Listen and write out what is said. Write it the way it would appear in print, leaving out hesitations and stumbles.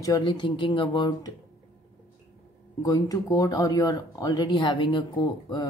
Prematurely thinking about going to court, or you are already having a